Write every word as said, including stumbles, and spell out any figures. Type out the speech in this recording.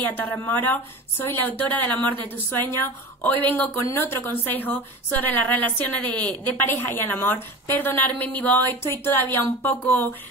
Torres Moro, soy la autora del Amor de tus sueños. Hoy vengo con otro consejo sobre las relaciones de, de pareja y el amor. Perdonadme mi voz, estoy todavía un poco